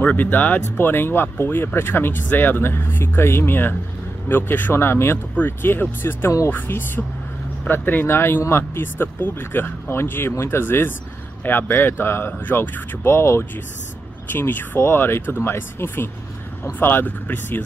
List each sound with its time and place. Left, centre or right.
0.0 s speech: left
7.6 s speech: left
13.0 s speech: left
14.8 s speech: left